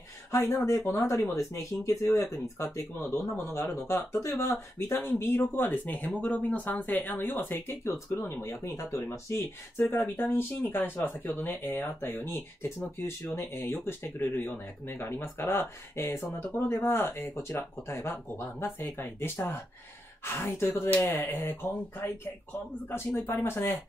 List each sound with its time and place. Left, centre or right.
0.3 s speech: left
4.9 s speech: left
9.8 s speech: left
22.8 s speech: left